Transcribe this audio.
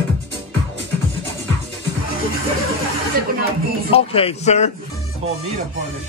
Okay, sir. You told me to pour the